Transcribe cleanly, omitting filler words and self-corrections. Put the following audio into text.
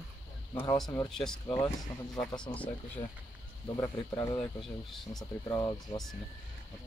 No, hralo sa mi určite skvele, na tento zápas som sa akože dobre pripravil, akože už som sa pripravoval vlastne od